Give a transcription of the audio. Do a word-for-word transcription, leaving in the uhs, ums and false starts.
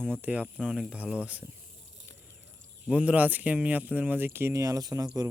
রহমতে আপনারা অনেক ভালো আছেন। বন্ধুরা, আজকে আমি আপনাদের মাঝে কী নিয়ে আলোচনা করব?